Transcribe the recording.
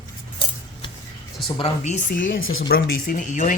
Sa sobrang busy ni Iyoy.